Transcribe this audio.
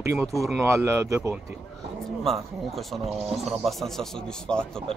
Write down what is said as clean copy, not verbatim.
Primo turno al Due Ponti. Ma comunque sono abbastanza soddisfatto.